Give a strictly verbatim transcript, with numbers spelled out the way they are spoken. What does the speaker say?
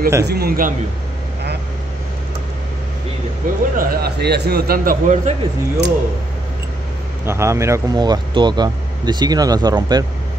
Lo pusimos en cambio. Y después, bueno, a seguir haciendo tanta fuerza que siguió. Ajá, mira cómo gastó acá. Decí que no alcanzó a romper.